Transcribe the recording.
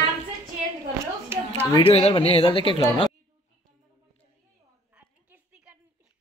Video इधर बनी है, इधर देख के खिलाओ ना।